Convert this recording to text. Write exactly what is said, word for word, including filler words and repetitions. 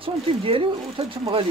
سنتيم ديالي وتنتم غادي.